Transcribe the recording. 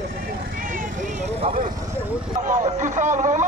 किसान।